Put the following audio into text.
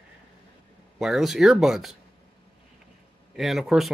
Wireless earbuds. And of course,